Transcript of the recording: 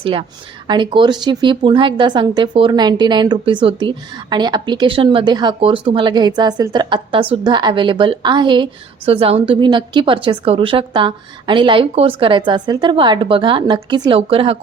आणि कोर्सची फी पुन्हा एकदा सांगते, ₹499 होती. आणि ॲप्लिकेशनमध्ये हा कोर्स तुम्हाला घ्यायचा असेल तर आत्तासुद्धा अवेलेबल आहे. सो जाऊन तुम्ही नक्की परचेस करू शकता. आणि लाईव्ह कोर्स करायचा असेल तर वाट बघा, नक्कीच लवकर हा.